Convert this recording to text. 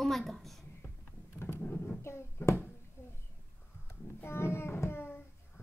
Oh my gosh.